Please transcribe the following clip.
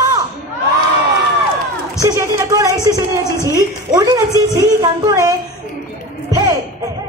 谢谢你的鼓励，谢谢你的支持，有你的支持佮鼓励，嘿。